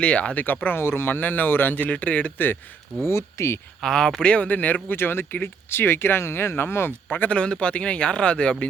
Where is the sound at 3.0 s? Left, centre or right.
Left.